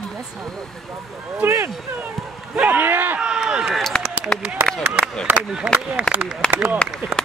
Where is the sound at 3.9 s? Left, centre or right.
Left.